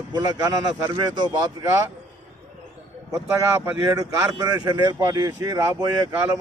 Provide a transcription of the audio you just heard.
కుల గణన సర్వేతో పాటుగా కొత్తగా 17 కార్పొరేషన్లు ఏర్పాటు చేసి రాబోయే కాలం.